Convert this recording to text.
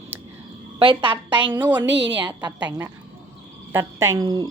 ไปตัดแต่งนู่นนี่เนี่ย ตัดแต่งนะ ตัดแต่ง